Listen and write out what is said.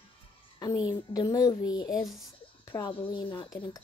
I mean, the movie is probably not gonna.